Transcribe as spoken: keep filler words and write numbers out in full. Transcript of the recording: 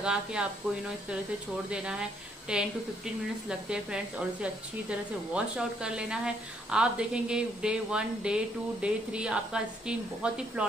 लगा के आपको you know इस तरह से छोड़ देना है। Ten to fifteen minutes लगते हैं फ्रेंड्स, और इसे अच्छी तरह से वॉश आउट कर लेना है। आप देखेंगे day one, day two, day three आपका स्किन बहुत ही फ्लॉ।